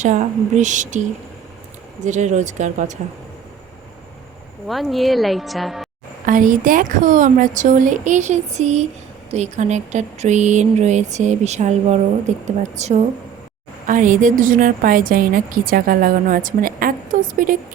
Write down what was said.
বৃষ্টি, যেটা রোজকার কথা। One year later. আর এই দেখো আমরা চলে এসেছি। তো এখানে একটা ট্রেন রয়েছে বিশাল বড়, দেখতে পাচ্ছ। আর এদের দুজনের পায়ে জানি না কি চাকা লাগানো আছে, মানে এত স্পিডে।